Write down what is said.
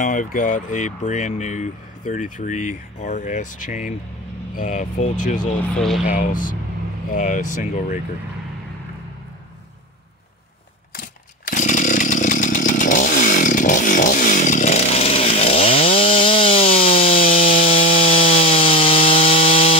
Now I've got a brand new 33 RS chain, full chisel, full house, single raker.